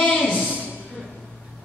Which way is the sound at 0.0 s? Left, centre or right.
Centre.